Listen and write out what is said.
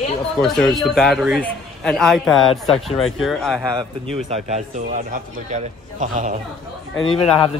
Of course, there's the batteries and iPad section right here. I have the newest iPad, so I don't have to look at it. And even I have the